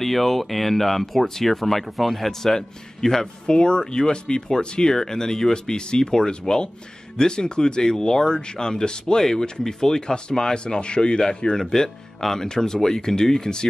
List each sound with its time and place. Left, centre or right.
0.0 s speech: centre
3.4 s speech: left
4.9 s speech: centre